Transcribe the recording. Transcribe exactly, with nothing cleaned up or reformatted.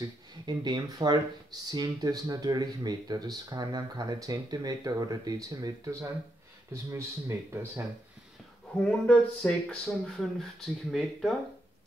In dem Fall sind es natürlich Meter. Das kann dann keine Zentimeter oder Dezimeter sein, das müssen Meter sein. hundertsechsundfünfzig Meter.